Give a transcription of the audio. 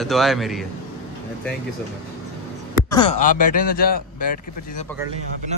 दुआ है मेरी है। Thank you so much. आप बैठे ना, जा बैठ के फिर चीज़ें पकड़ लें यहाँ पे ना।